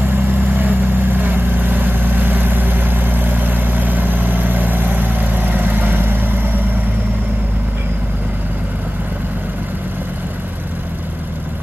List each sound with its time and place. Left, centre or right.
0.1 s vehicle: right